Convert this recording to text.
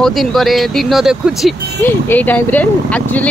ବହୁତ ଦିନ ପରେ ଦିନ ଦେଖୁଛି ଏଇ ଟାଇମ୍ରେ। ଆକ୍ଚୁଆଲି।